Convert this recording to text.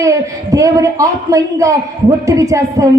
దేవుని ఆత్మ ఇంకా ఒత్తిడి చేస్తూ.